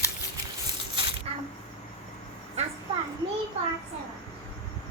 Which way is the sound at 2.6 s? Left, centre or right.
Right.